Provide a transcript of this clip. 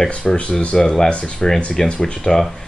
Versus the last experience against Wichita.